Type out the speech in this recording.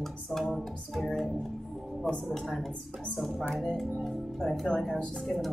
Soul and your spirit. Most of the time it's so private, but I feel like I was just given a